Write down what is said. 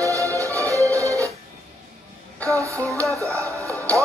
Forever.